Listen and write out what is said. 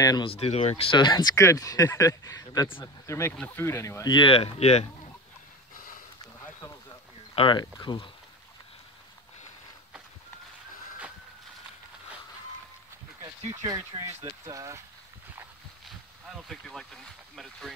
Animals do the work, so that's good. They're making the food anyway. Yeah, yeah. So the high tunnel's out here. All right, cool. We've got two cherry trees that I don't think they like the Mediterranean.